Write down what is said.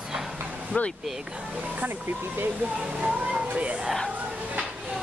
Really big. Kind of creepy big. But yeah.